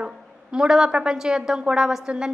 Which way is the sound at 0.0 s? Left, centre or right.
Centre.